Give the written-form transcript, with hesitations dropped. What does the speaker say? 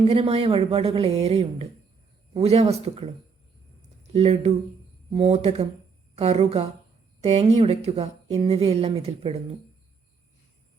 ഭയങ്കരമായ വഴിപാടുകൾ ഏറെയുണ്ട്. പൂജാവസ്തുക്കളും. ലഡു, മോദകം, കറുക, തേങ്ങയുടയ്ക്കുക എന്നിവയെല്ലാം ഇതിൽപ്പെടുന്നു.